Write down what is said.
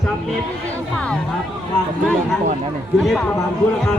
3 เมตร นะครับ ว่าง ก่อนนะนี่ อยู่เทศบาลกุลคาม